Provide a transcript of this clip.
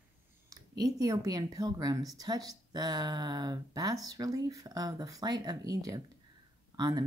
Ethiopian pilgrims touched the bas-relief of the Flight of Egypt on the